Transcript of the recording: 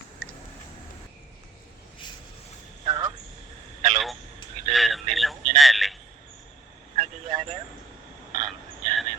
Hello, ഇത് നിരഞ്ജന അല്ലേ? അതെ, ആരാ? ആ, ഞാൻ.